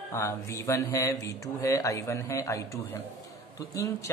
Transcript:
V1 है, V2 है, I1 है, I2 है। तो इन